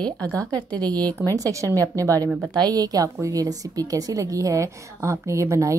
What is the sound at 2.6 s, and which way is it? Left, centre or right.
A woman's voice, right.